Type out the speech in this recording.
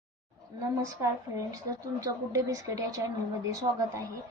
नमस्कार फ्रेंड्स, तर तुमचं good day biscuit या चॅनलमध्ये स्वागत आहे.